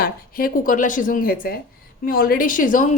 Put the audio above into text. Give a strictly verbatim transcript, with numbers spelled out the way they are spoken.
हे कुकरला शिजवून घ्यायचं आहे. मी ऑलरेडी शिजवून.